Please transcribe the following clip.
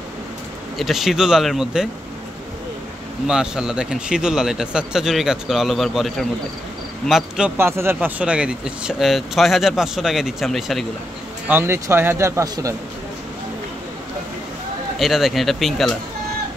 এটা সিঁদুর লালের মধ্যে, মাশাআল্লাহ দেখেন সিঁদুর লাল, এটা সাচ্চা জরির কাজ করা অল ওভার বডিটার মধ্যে। মাত্র 5500 টাকায় দিচ্ছে, 6500 টাকায় দিচ্ছে আমরা এই শাড়িগুলো, অনলি 6500 টাকা। এটা দেখেন, এটা পিঙ্ক কালার।